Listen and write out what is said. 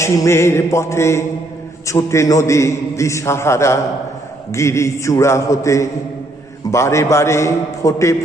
অসীমের পথে ছোটে নদী দিশাহারা গিরি চূড়া হতে, বারে বারে ফোটে।